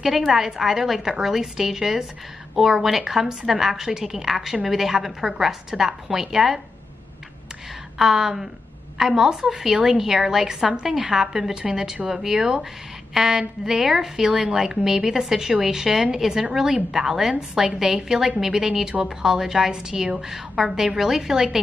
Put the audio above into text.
Getting that it's either like the early stages or when it comes to them actually taking action, maybe they haven't progressed to that point yet. I'm also feeling here like something happened between the two of you and they're feeling like maybe the situation isn't really balanced. Like they feel like maybe they need to apologize to you, or they really feel like they